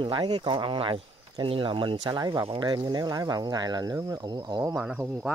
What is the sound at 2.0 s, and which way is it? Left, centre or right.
Speech, right.